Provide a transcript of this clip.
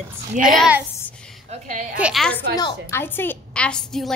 Yes. Okay, ask her a question. No, I'd say ask, do you like